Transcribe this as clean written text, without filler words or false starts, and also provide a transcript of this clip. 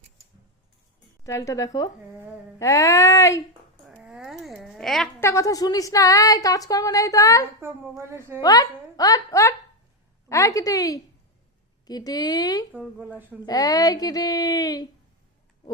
স্টাইলটা দেখো। এই একটা কথা শুনিস না, এই কাজকর্ম নেই তোর। ওঠ ওঠ ওঠ, এই কিটি কিটি, এই কিটি।